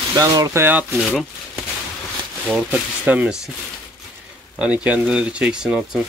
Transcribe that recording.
Ben ortaya atmıyorum. Orta pislenmesin. Hani kendileri çeksin atsın.